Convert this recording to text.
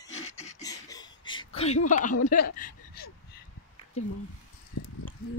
ข้อยบ่เอาเด้อ จะมอง